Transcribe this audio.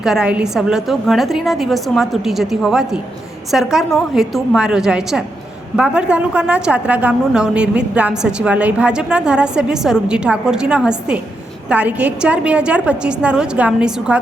કરાયેલી સવલતો ગણતરીના દિવસોમાં તૂટી જતી હોવાથી સરકારનો હેતુ માર્યો જાય છે. ભાભર તાલુકાના ચાત્રા ગામનું નવનિર્મિત ગ્રામ સચિવાલય ભાજપના ધારાસભ્ય સ્વરૂપજી ઠાકોરજીના હસ્તે તારીખ 1/4/2025ના રોજ ગામની સુખા.